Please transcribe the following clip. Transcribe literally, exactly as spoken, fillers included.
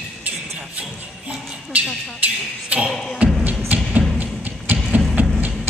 Two, three, four, one, two, three, four.